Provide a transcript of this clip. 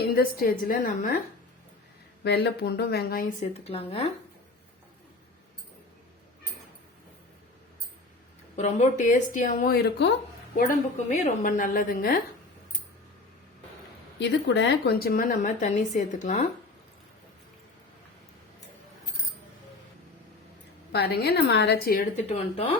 இந்த ஸ்டேஜில் நம்ம வெள்ளை பூண்டும் வெங்காயம் சேர்த்துக்கலாங்க. ரொம்ப டேஸ்டியாகவும் இருக்கும், உடம்புக்குமே ரொம்ப நல்லதுங்க. இது கூட கொஞ்சமாக நம்ம தண்ணி சேர்த்துக்கலாம். பாருங்க, நம்ம அரைச்சி எடுத்துட்டு வந்துட்டோம்.